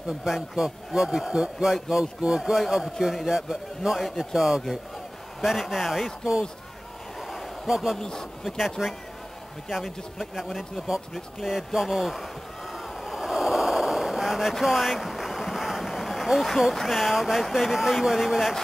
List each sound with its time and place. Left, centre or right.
0.2 s a man's voice: centre
7.6 s a man's voice: centre
8.0 s a man's voice: centre
8.8 s a man's voice: centre
11.1 s a man's voice: centre
11.5 s speech: centre
12.7 s a sound: centre
15.9 s vehicle: centre
16.7 s speech: centre